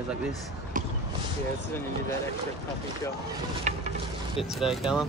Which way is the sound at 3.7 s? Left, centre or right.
Right.